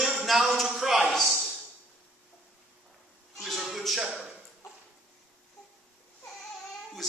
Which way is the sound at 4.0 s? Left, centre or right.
Centre.